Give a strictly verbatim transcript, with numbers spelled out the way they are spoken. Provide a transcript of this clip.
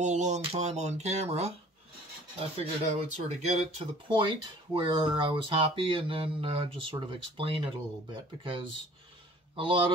Long time on camera. I figured I would sort of get it to the point where I was happy and then uh, just sort of explain it a little bit, because a lot